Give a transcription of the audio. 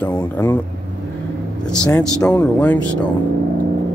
I don't know. Is it sandstone or limestone?